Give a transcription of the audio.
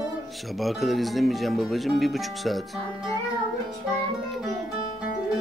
Sabaha kadar izlemeyeceğim babacığım, 1,5 saat. Atlara havuç vermedik.